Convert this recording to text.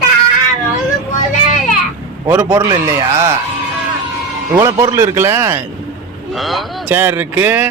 ஒரு பொருள் இல்லையா? இவ்வளோ பொருள் இருக்குல்ல, சேர் இருக்கு.